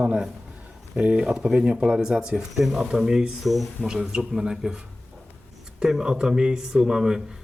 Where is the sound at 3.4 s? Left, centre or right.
Centre.